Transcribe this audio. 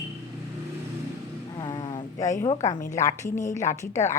যাই হোক, আমি লাঠি নিয়ে, এই লাঠিটা।